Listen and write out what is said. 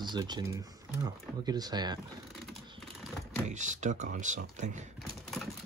Oh, look at his hat. He's stuck on something.